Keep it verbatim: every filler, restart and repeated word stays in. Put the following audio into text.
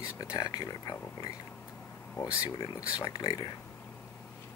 Spectacular, probably. We'll see what it looks like later.